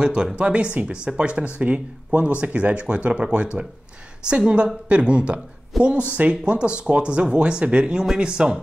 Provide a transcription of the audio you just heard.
Corretora. Então é bem simples, você pode transferir quando você quiser de corretora para corretora. Segunda pergunta: como sei quantas cotas eu vou receber em uma emissão?